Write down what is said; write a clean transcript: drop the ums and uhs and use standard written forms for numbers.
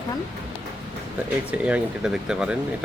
তো এই আংটিটা দেখতে পারেন, এটা।